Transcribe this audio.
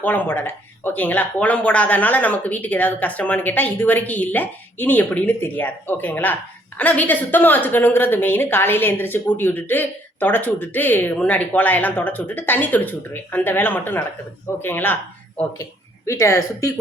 கோலம் போடலை. ஓகேங்களா? கோலம் போடாதனால நமக்கு வீட்டுக்கு ஏதாவது கஷ்டமானு கேட்டால் இது வரைக்கும் இல்லை, இனி எப்படின்னு தெரியாது. ஓகேங்களா? ஆனால் வீட்டை சுத்தமாக வச்சுக்கணுங்கிறது மெயின். காலையில் எந்திரிச்சு கூட்டி விட்டுட்டு தொடச்சி விட்டுட்டு முன்னாடி கோலாயெல்லாம் தொடச்சி விட்டுட்டு தண்ணி தெளிச்சு விட்டுருவேன். அந்த வேலை மட்டும் நடக்குது. ஓகேங்களா? ஓகே. வீட்டை சுற்றி.